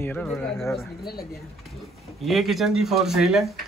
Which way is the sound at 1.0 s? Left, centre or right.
Left.